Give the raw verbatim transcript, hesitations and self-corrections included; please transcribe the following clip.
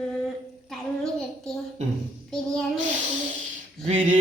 കഞ്ഞി കിട്ടി, ഉം. ബിരിയാണി കിട്ടി. ബിരിയാണി.